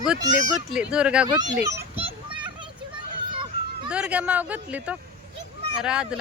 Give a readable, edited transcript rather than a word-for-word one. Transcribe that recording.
गुतली गुतली दुर्गा गुतली, दुर्गा माव गुतली तो राधूला.